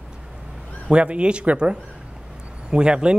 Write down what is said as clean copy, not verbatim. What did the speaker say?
We have the EH gripper. We have linear.